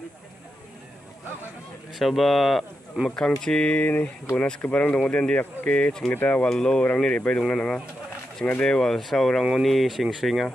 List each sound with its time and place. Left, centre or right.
2.0 s speech: centre